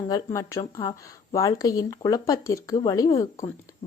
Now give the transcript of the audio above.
மற்றும் வாழ்க்கையின் குழப்பத்திற்கு வழிவகுக்கும்.